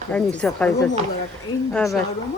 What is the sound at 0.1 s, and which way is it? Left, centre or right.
Speech, centre.